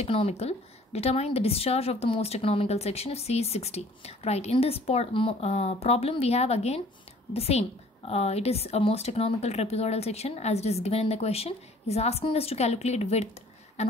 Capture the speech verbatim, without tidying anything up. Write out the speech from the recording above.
Economical. Determine the discharge of the most economical section if C is sixty. Right, in this uh, problem we have again the same. Uh, it is a most economical trapezoidal section as it is given in the question. He's asking us to calculate width and